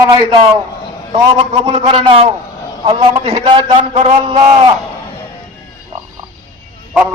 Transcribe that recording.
বানাই দাও, তওবা কবুল করে নাও আল্লাহ, আমাদের হেদায়েত দান করো আল্লাহ।